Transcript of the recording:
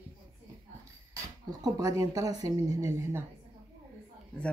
القب غادي نطراسي من هنا لهنا.